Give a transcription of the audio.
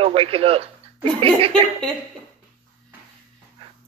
Waking up.